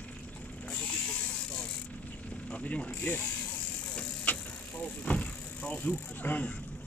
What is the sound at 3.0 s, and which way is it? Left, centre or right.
Speech, left.